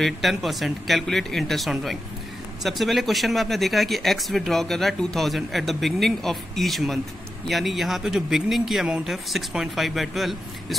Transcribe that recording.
Rate 10%, calculate interest on drawing. सबसे पहले question में आपने देखा है कि एक्स विड्रॉ कर रहा है 2000 at the beginning of each month, यानी यहाँ पे जो बिगनिंग की अमाउंट है 6.5/12।